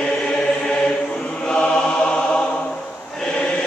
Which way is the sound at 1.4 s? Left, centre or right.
Centre.